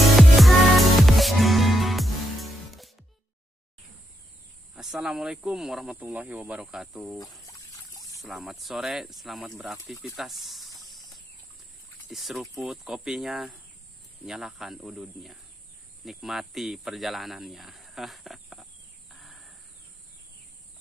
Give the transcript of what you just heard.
Assalamualaikum warahmatullahi wabarakatuh. Selamat sore, selamat beraktivitas. Diseruput kopinya, nyalakan ududnya, nikmati perjalanannya.